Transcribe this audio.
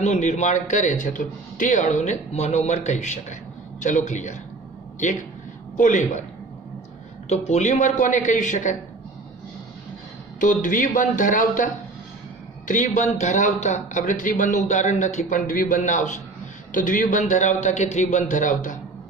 નિર્માણ કરે છે, તો તે અણુને મોનોમર કહી શકાય. ચલો, ક્લિયર. એક પોલિમર. તો પોલિમર કોને કહી શકાય? તો દ્વિબંધ ધરાવતા, ત્રિબંધ ધરાવતા, આપણે ત્રિબંધનું ઉદાહરણ નથી પણ દ્વિબંધના આવશે, તો દ્વિબંધ ધરાવતા કે ત્રિબંધ ધરાવતા.